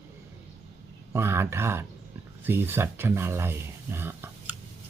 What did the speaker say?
มหาธาตุศรีสัชนาลัยนะฮะ